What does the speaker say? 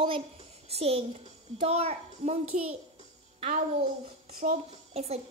Comment saying dart, monkey, owl, prob. If like.